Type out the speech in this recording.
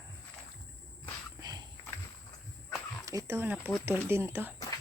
Ito, naputol din to.